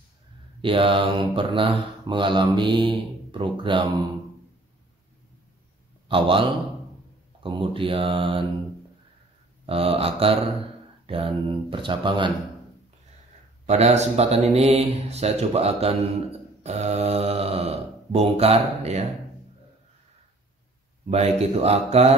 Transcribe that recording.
yang pernah mengalami program awal, kemudian akar dan percabangan. Pada kesempatan ini saya coba akan bongkar ya, baik itu akar.